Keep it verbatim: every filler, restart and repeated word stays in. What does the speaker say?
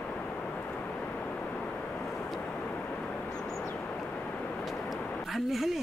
हल्ले हले।